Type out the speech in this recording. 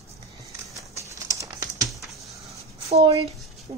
Fold.